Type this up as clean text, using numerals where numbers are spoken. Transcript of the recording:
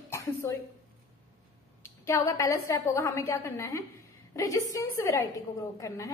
Sorry, क्या होगा, पहला स्टेप होगा हमें क्या करना है, रेजिस्टेंस वैरायटी को ग्रो करना है।